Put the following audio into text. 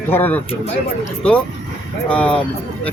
ধরানোর জন্য। তো।